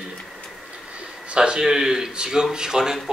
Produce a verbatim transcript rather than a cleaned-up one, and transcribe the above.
사실 지금 현행법.